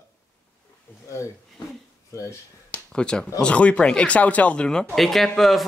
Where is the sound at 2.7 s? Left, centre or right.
Centre.